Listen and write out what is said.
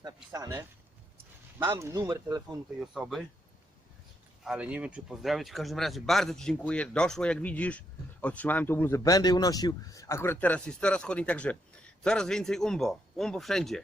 Napisane. Mam numer telefonu tej osoby, ale nie wiem, czy pozdrawiać. W każdym razie bardzo Ci dziękuję. Doszło, jak widzisz. Otrzymałem tą bluzę, będę ją nosił. Akurat teraz jest coraz chłodniej, także coraz więcej umbo. Umbo wszędzie.